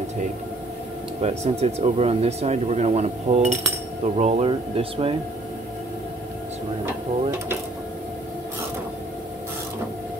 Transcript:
Take. But since it's over on this side, we're going to want to pull the roller this way. So we're going to pull it.